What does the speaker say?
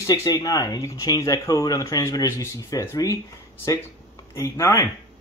3689, and you can change that code on the transmitter as you see fit. 3689.